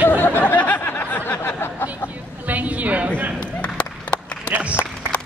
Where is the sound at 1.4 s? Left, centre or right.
Left.